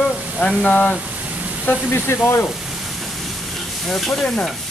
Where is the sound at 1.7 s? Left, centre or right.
Left.